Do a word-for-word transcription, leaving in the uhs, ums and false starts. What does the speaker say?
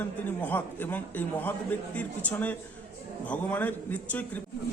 তিনি মহৎ এবং এই মহৎ ব্যক্তির পিছনে ভগবানের নিশ্চয়ই কৃপা।